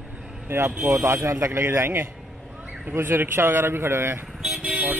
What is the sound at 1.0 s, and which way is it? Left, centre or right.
Speech, right.